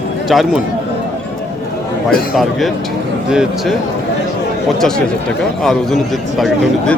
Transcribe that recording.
4 মণ। ভাইয়ের টার্গেট দিয়েছে 85,000 টাকা, আর ওজনের যে টার্গেটটা উনি।